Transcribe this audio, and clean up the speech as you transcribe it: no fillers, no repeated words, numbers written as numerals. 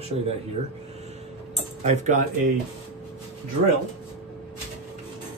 Show you that here. I've got a drill.